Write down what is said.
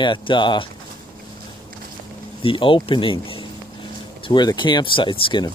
At the opening to where the campsite's going to